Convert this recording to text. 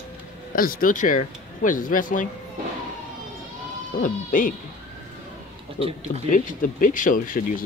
That's a steel chair. What is this, wrestling? Those are big. The Big Show should use.